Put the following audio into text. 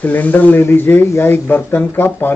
Cylinder ले लीजिए या एक बर्तन का पानी।